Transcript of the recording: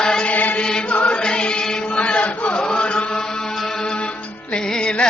நெறிவுரை முதற்கூறும். லீல.